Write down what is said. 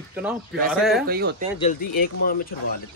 इतना प्यारा है। तो कई होते हैं जल्दी एक माह में छुड़वा लेते।